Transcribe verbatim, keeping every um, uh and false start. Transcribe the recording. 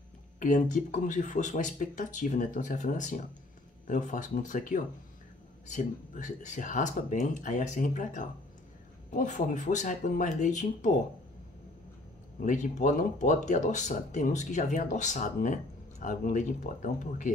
Criando tipo como se fosse uma expectativa, né? Então você vai fazendo assim, ó. Então eu faço muito isso aqui, ó. Você, você, você raspa bem, aí você vem pra cá, ó. Conforme for, você vai pondo mais leite em pó. O leite em pó não pode ter adoçante. Tem uns que já vem adoçado, né? Algum leite em pó. Então, por quê?